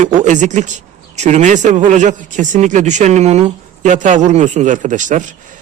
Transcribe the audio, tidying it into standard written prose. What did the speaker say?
O eziklik çürümeye sebep olacak. Kesinlikle düşen limonu yatağa vurmuyorsunuz arkadaşlar.